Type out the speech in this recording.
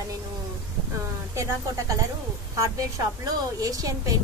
నేను terracotta colour hardware షాప్లో Asian paint.